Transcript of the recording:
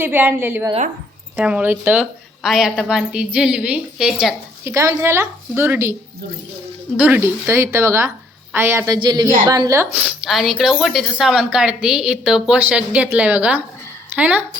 जिलेबी आणलेली बघा, त्यामुळे इथं आई आता बांधती जिलेबी ह्याच्यात. ही काय म्हणते त्याला? दुर्डी, दुर्डी. तर इथं बघा, आई आता जिलेबी बांधलं आणि इकडं ओटीचं सामान काढते. इथं पोशाख घेतलाय बघा, है ना?